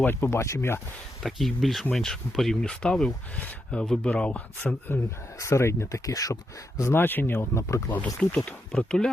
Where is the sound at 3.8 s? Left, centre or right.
Centre.